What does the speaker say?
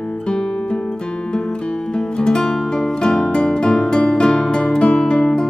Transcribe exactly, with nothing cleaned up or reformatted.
(no speech)